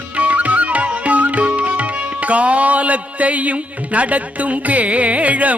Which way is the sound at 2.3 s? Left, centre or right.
Right.